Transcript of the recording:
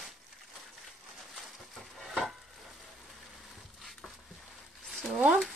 Så.